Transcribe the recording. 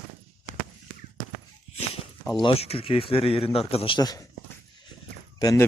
Allah'a şükür keyifleri yerinde arkadaşlar. Ben de.